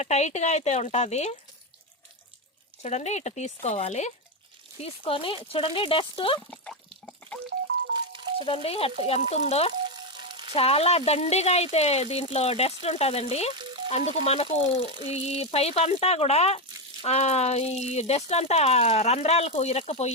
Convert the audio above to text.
టైట్గా అయితే ఉంటుంది. చూడండి, ఇటు తీసుకోవాలి. తీసుకొని చూడండి, డస్ట్ చూడండి ఎంత ఉందో. చాలా దండిగా అయితే దీంట్లో డస్ట్ ఉంటుందండి. అందుకు మనకు ఈ పైప్ అంతా కూడా ఈ డస్ట్ అంతా రంధ్రాలకు ఇరక్కపోయి.